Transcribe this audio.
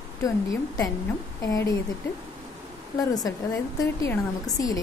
20ഉം 10ഉം add ചെയ്തിട്ട് ഉള്ള result, അതായത് 30 ആണ് നമുക്ക് സിയിൽ.